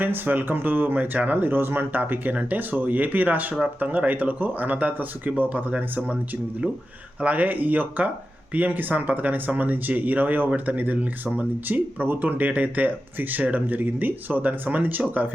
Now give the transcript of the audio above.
Friends, welcome to my channel. ఈరోజు మన topic ఏంటంటే, సో ఏపీ రాష్ట్ర వ్యాప్తంగా రైతులకు అన్నదాత సుఖీభవ పథకానికి సంబంధించిన నిధులు, అలాగే ఈ యొక్క పిఎం కిసాన్ పథకానికి సంబంధించి 20వ విడత నిధులకి సంబంధించి ప్రభుత్వం డేట్ అయితే ఫిక్స్ చేయడం జరిగింది. సో దానికి సంబంధించి ఒక